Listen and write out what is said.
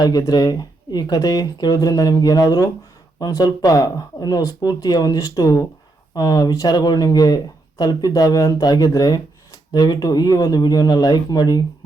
ಆಗಿದ್ದರೆ, ಈ ಕತೆ ಕೇಳೋದ್ರಿಂದ ನಿಮ್ಗೆ ಏನಾದರೂ ಒಂದು ಸ್ವಲ್ಪ ಏನೋ ಸ್ಫೂರ್ತಿಯ ಒಂದಿಷ್ಟು ವಿಚಾರಗಳು ನಿಮಗೆ ತಲುಪಿದ್ದಾವೆ ಅಂತ ಆಗಿದ್ದರೆ, ದಯವಿಟ್ಟು ಈ ಒಂದು ವಿಡಿಯೋನ ಲೈಕ್ ಮಾಡಿ.